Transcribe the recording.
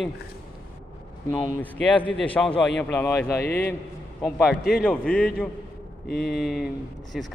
Não esquece de deixar um joinha pra nós aí. Compartilha o vídeo e se inscreve.